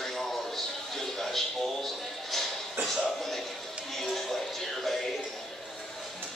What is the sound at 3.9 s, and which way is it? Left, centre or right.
Music, centre.